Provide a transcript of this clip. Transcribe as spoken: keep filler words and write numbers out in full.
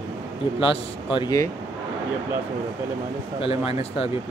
ये प्लस और ये ये प्लस हो गया, पहले माइनस था। पहले माइनस था, अब ये।